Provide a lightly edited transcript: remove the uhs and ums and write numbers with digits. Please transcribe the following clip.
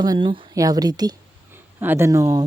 ಯಾವ ರೀತಿ ಅದನ್ನು.